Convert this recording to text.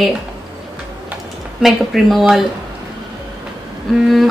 Makeup removal.